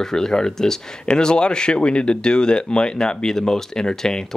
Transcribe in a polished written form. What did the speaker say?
Worked really hard at this, and there's a lot of shit we need to do that might not be the most entertaining to